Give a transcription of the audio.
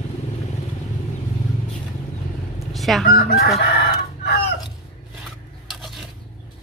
Sao không có.